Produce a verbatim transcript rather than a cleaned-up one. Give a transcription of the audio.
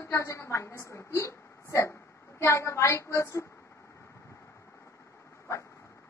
क्या हो जाएगा? Minus twenty seven. तो क्या आएगा? Y equals to five.